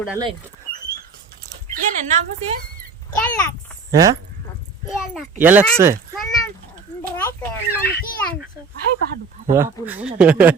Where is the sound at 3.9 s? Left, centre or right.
Centre.